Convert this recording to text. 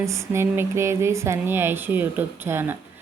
నేను మీ crazy Sunny Aishu YouTube channel.